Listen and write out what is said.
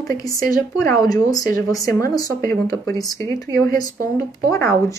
Que seja por áudio, ou seja, você manda sua pergunta por escrito e eu respondo por áudio.